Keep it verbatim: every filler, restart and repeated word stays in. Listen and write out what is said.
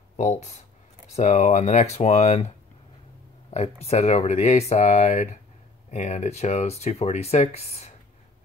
volts. So on the next one, I set it over to the A side and it shows two forty-six.